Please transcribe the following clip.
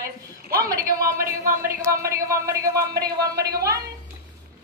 One, one, one, one, one, one, one, one.